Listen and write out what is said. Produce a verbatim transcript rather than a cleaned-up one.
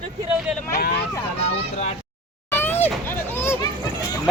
फिरवलेलं माहिती आहे का?